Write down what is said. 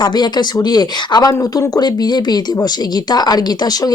সাবেয়াকে সরিয়ে আবার নতুন করে বিয়ে পিড়িতে বসে গীতা। আর গীতার সঙ্গে।